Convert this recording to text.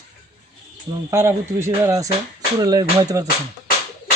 এবং পাড়া প্রতিবেশী যারা আছে চোরের লাগে ঘুমাইতে পারতেছে না।